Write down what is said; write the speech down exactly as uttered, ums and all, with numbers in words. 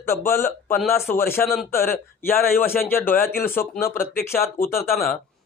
तब्बल पन्नास वर्षानंतर या रहिवाशांच्या डोळ्यातील स्वप्न प्रत्यक्षात उतरताना.